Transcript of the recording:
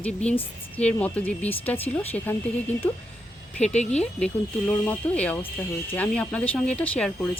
যে বিনসের মতো যে বীজটা ছিল সেখান থেকে কিন্তু ফেটে গিয়ে দেখুন তুলোর মতো এই অবস্থা হয়েছে। আমি আপনাদের সঙ্গে এটা শেয়ার করেছি।